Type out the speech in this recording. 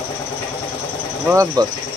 बस बस.